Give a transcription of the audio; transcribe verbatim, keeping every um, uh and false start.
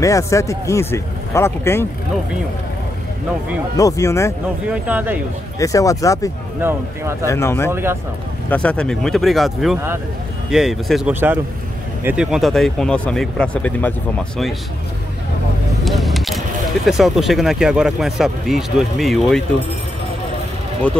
Seis sete um cinco. Fala com quem? Novinho. Novinho. Novinho, né? Novinho ou então Adeilson. Esse é o WhatsApp? Não, não tem WhatsApp. É não, né? Só ligação. Tá certo, amigo. Muito obrigado, viu? Nada. E aí, vocês gostaram? Entre em contato aí com o nosso amigo para saber de mais informações. E pessoal, tô chegando aqui agora com essa Biz dois mil e oito. Motor